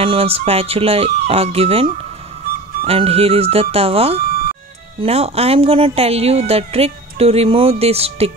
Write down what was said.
And one spatula are given, and here is the tawa. Now I am gonna tell you the trick to remove this stick.